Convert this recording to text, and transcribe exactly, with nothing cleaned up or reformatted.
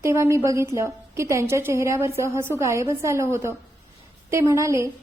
तेव्हा मी बघितलं की त्यांच्या चेहऱ्यावरचं हसू गायबच झालं होतं. ते म्हणाले.